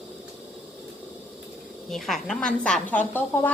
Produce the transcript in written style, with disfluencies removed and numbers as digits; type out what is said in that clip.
นี่ค่ะ น้ำมัน 3 ช้อนโต๊ะ เพราะว่า